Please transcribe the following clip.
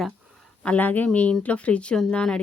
అలాగే మీ ఇంట్లో ఫ్రిడ్జ్ ఉందా అని.